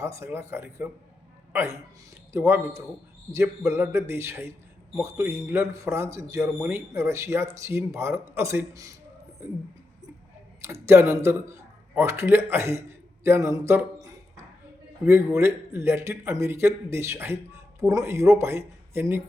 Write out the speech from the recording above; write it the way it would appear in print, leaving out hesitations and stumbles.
हा सगळा कार्यक्रम आहे. तेव्हा मित्र, जे बलाढ्य देश आहेत, मग तो इंग्लंड, फ्रान्स, जर्मनी, रशिया, चीन, भारत असेल, त्यानंतर ऑस्ट्रेलिया आहे, त्यानंतर वेगवेगळे लॅटिन अमेरिकन देश आहेत, पूर्ण युरोप आहे, यांनी.